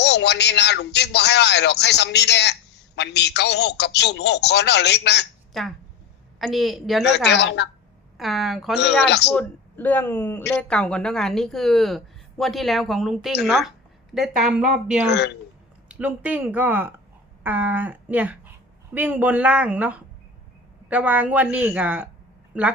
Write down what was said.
งวดนี้นะ ลุงติ้งบ่ให้หลายหรอก ให้ส่ำนี้แหละ มันมี 96 กับ 06 ข้อเนอะเลขนะ จ้ะ อันนี้เดี๋ยวนะคะ แต่ว่า ขออนุญาตพูดเรื่องเลขเก่าก่อนนะคะ นี่คืองวดที่แล้วของลุงติ้งเนาะ ได้ตามรอบเดียว ลุงติ้งก็เนี่ย วิ่งบนล่างเนาะ แต่ว่างวดนี้ก็หลัก